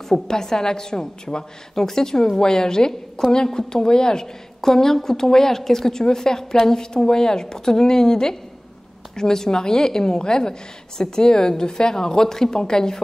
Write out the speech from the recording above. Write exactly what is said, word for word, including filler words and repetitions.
Faut passer à l'action, tu vois. Donc si tu veux voyager, combien coûte ton voyage? Combien coûte ton voyage? Qu'est-ce que tu veux faire? Planifie ton voyage. Pour te donner une idée, je me suis mariée et mon rêve, c'était de faire un road trip en Californie.